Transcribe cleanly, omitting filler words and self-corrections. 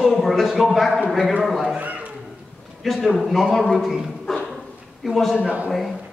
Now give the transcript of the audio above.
Over. Let's go back to regular life. Just the normal routine. It wasn't that way.